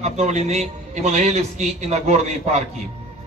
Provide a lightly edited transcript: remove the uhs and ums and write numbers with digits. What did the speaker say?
Обновлены Эммануэлевский и Нагорные парки.